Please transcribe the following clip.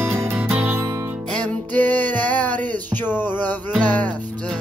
Emptied out his jar of laughter.